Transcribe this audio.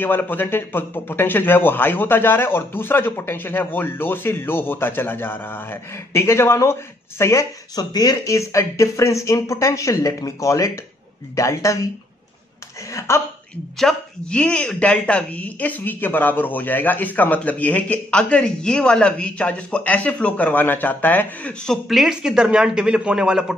ये वाला पोटेंशियल जो है वो हाई होता जा रहा है और दूसरा जो पोटेंशियल है वो लो से लो होता चला जा रहा है। ठीक है जवानों, सही है। So there is a difference in potential, let me call it delta V। अब जब ये डेल्टा we इस वी के बराबर हो जाएगा, इसका मतलब ये है कि अगर ये वाला we charges को ऐसे फ्लो करवाना चाहता है, सो प्लेट्स के दरमियान डेवलप होने वाला।